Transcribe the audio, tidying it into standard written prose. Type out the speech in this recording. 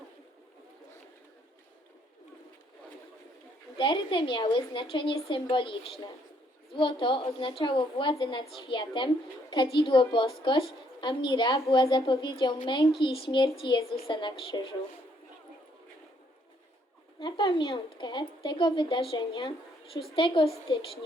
Dary te miały znaczenie symboliczne. Złoto oznaczało władzę nad światem, kadzidło boskość, a mira była zapowiedzią męki i śmierci Jezusa na krzyżu. Na pamiątkę tego wydarzenia 6 stycznia.